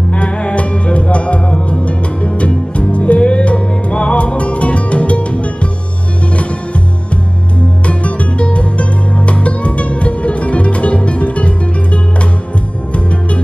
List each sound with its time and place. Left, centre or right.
0.1 s music: left
7.8 s music: left